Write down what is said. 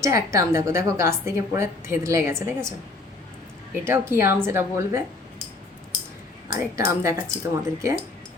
এটা একটা আম দেখো, দেখো গাছ থেকে পড়ে থেতলে গেছে, দেখেছো? এটাও কি আম সেটা বলবে। আর একটা আম দেখাচ্ছি তোমাদেরকে।